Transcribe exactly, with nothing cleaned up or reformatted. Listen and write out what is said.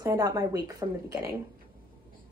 Planned out my week from the beginning.